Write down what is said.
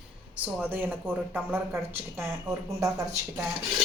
So அது எனக்கு ஒரு டம்ளர் கரைச்சிக்கிட்டேன், ஒரு குண்டா கரைச்சிக்கிட்டேன்.